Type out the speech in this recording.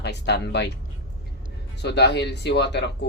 Naka-standby. So dahil seawater ang